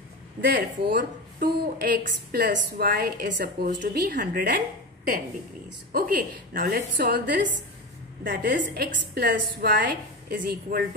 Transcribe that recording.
Therefore, 2x plus y is supposed to be 110 degrees. Okay, now let's solve this. That is x plus y is equal to